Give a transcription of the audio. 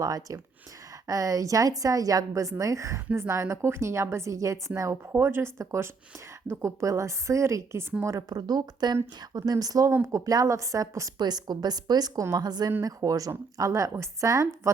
Салатів. Яйця, як без них, не знаю, на кухні я без яєць не обходжусь. Також докупила сир, якісь морепродукти. Одним словом, купляла все по списку. Без списку в магазин не ходжу. Але ось це.